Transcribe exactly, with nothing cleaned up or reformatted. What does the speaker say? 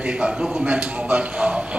A dokumentumokat a